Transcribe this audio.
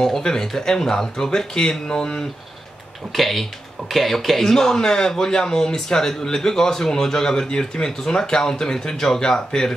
Ovviamente è un altro, perché non. Ok, non vogliamo mischiare le due cose. Uno gioca per divertimento su un account, mentre gioca per